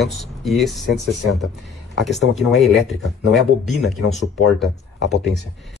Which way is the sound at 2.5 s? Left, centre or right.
Centre.